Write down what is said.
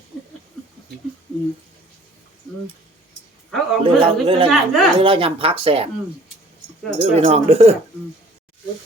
เขาออก หรือเรา เมื่อ หรือเรา ได้เด้อ หรือเรายำผักแซ่บ เด้อพี่น้องเด้อ